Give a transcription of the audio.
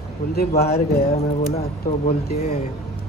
बोलती बाहर गया। मैं बोला तो बोलती है।